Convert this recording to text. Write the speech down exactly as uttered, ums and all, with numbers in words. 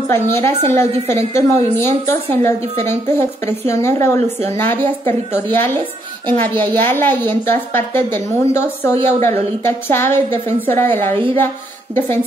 Compañeras en los diferentes movimientos, en las diferentes expresiones revolucionarias, territoriales, en Abya Yala y en todas partes del mundo. Soy Aura Lolita Chávez, defensora de la vida, defensora.